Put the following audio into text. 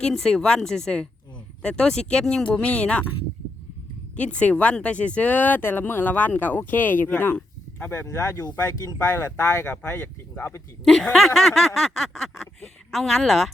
กินสืบวันซื่อๆแต่โตสิเก็บยังบ่มีเนาะ กินสืบวันไปซื่อๆแต่ละมื้อละวันก็โอเคอยู่พี่น้อง เอาแบบนี้อยู่ไปกินไปแหละตายกับไผอยากถิ่มก็เอาไปถิ่ม เอางั้นเหรอ?